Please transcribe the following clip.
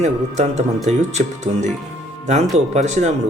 వృత్తాంతమంతయు చెప్పుతుంది. దాంతో పరశురాముడు